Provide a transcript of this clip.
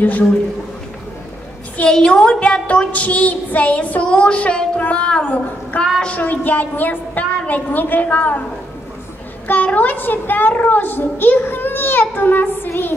Дежурит. Все любят учиться и слушают маму, кашу едят, не ставят ни грамма. Короче, дороже их нету на свете.